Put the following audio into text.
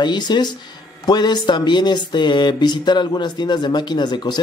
Países. Puedes también visitar algunas tiendas de máquinas de coser.